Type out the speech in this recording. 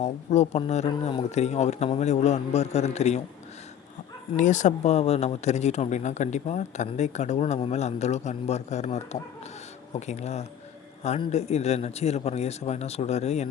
அவ்வளோ பண்ணாருன்னு நமக்கு தெரியும். அவர் நம்ம மேலே எவ்வளோ அன்பாக இருக்காருன்னு தெரியும். ஏசப்பாவை நம்ம தெரிஞ்சுக்கிட்டோம் அப்படின்னா கண்டிப்பாக தந்தை கடவுளும் நம்ம மேலே அந்தளவுக்கு அன்பாக இருக்காருன்னு அர்த்தம். ஓகேங்களா? அண்டு இதில் நற்செய்தியில் பாருங்கள், ஏசப்பா என்ன சொல்கிறாரு?